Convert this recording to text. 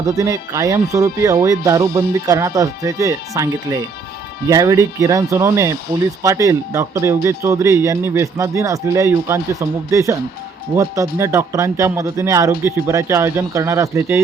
मदतीने कायमस्वरूपी अवैध दारूबंदी करण्यात असल्याचे सांगितले. यावेळी किरण सोनवणे, पोलीस पाटील, डॉक्टर योगेश चौधरी यांनी व्यसनाधीन असलेल्या युवकांचे समुपदेशन व तज्ज्ञ डॉक्टरांच्या मदतीने आरोग्य शिबिराचे आयोजन करणार असल्याचेही.